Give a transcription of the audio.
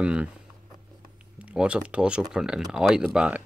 Lots of torso printing. I like the back.